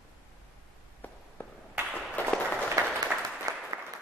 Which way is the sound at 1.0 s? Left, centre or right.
Left.